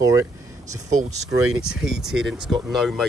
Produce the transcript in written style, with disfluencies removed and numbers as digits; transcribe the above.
For it. It's a full screen, it's heated, and it's got no major